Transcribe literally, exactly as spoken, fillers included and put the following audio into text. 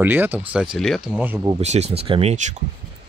Летом, кстати, летом можно было бы сесть на скамеечку.